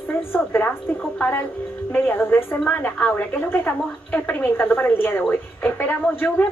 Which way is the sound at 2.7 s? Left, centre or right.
Left.